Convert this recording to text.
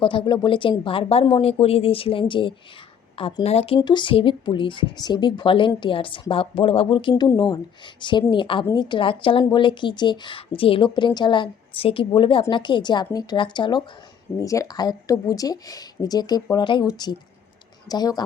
কথাগুলো বলেছেন, বারবার মনে করিয়ে দিয়েছিলেন যে আপনারা কিন্তু civic police, civic volunteers বা বড়বাবুর কিন্তু নন। সেমনি আপনি ট্রাক চালান বলে কি যে যে এরোপ্লেন চালান সে কি বলবে আপনাকে যে আপনি ট্রাক চালক? নিজের আয়ত্ত বুঝে নিজেকে পড়াটাই উচিত। যাই হোক।